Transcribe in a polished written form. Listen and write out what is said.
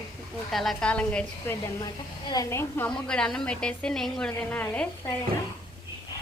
ఇంకా అలా కాలం గడిచిపోయింది అనమాట. లేదండి, మా అమ్మకు కూడా అన్నం పెట్టేసి నేను కూడా తినాలి, సరేనా?